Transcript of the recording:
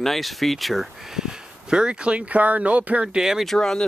Nice feature. Very clean car, no apparent damage around this.